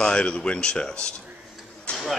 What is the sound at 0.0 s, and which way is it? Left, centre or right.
Speech, centre.